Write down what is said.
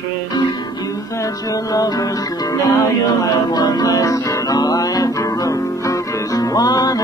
You've had your lovers and now you'll have one less. And all I ever wrote is one.